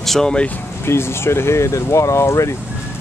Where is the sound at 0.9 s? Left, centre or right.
Left.